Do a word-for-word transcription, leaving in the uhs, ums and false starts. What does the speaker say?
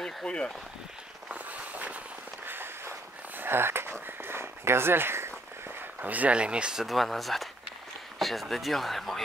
Нихуя. Так, газель взяли месяца два назад. Сейчас доделаем.